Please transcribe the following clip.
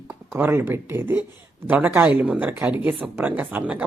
కూరలు పెట్టేది దొండకాయలు ముందర కడిగి శుభ్రంగా సన్నగా.